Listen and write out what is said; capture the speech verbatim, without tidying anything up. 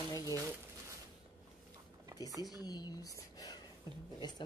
There yet. This is used. The rest of